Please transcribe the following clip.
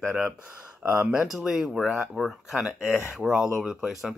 That up. Mentally, we're kind of we're all over the place. Some